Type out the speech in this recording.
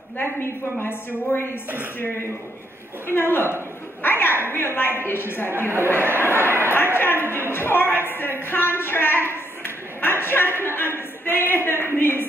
Left me for my sorority sister. You know, look, I got real life issues I deal with. I'm trying to do torts and contracts. I'm trying to understand these.